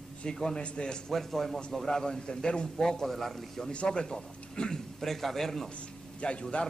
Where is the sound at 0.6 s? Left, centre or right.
Left.